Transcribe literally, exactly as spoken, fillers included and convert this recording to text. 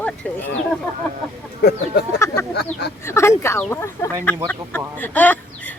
ดเถอะ อันเก่า ไม่มีมดก็พอ เออ